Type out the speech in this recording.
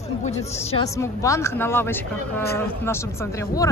Будет сейчас мукбанг на лавочках в нашем центре города.